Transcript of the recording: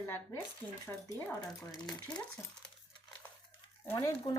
লাগবে স্ক্রিনশট দিয়ে অর্ডার করে নিও, ঠিক আছে? অনেকগুলো।